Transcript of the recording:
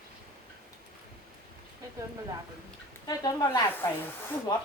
ได้เกินเวลาไป ได้จนมาลาดไปคือหัว